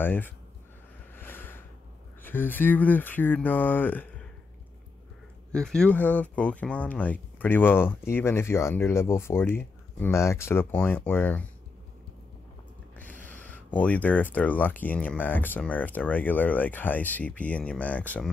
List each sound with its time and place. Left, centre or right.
0.0 s speech: centre
1.1 s a sound: centre
2.2 s speech: centre
5.5 s speech: centre
12.9 s speech: centre